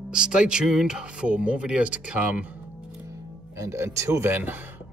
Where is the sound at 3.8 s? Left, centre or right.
Right.